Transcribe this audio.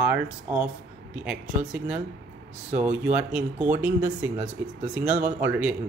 Parts of the actual signal. So you are encoding the signals. The signal was already.